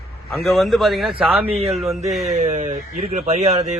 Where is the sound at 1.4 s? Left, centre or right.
Right.